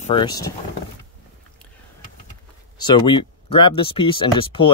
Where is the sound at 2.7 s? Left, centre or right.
Centre.